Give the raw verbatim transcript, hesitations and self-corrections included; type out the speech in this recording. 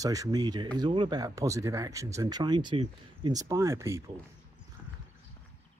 Social media is all about positive actions and trying to inspire people.